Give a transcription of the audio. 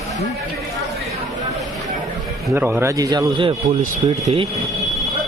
મિત્રો, હરાજી ચાલુ છે ફૂલ સ્પીડથી.